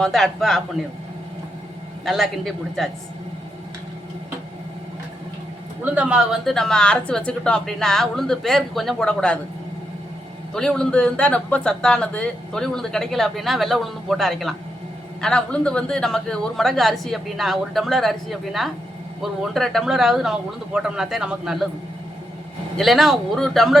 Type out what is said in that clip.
வந்து அடுப்பை ஆஃப் பண்ணிடுவோம். நல்லா கிண்டி முடிச்சாச்சு. உளுந்த மாவு வந்து நம்ம அரைச்சி வச்சுக்கிட்டோம் அப்படின்னா உளுந்து பேருக்கு கொஞ்சம் போடக்கூடாது. தொளி உளுந்து இருந்தால் ரொம்ப சத்தானது. தொளி உளுந்து கிடைக்கல அப்படின்னா வெள்ளை உளுந்தும் போட்டு அரைக்கலாம். ஆனால் உளுந்து வந்து நமக்கு ஒரு மடங்கு அரிசி அப்படின்னா, ஒரு டம்ளர் அரிசி அப்படின்னா ஒரு 1.5 டம்ளராவது நமக்கு உளுந்து போட்டோம்னாத்தே நமக்கு நல்லது. இல்லைன்னா ஒரு டம்ளர்.